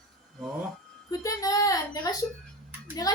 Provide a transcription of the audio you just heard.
어. 그때는 내가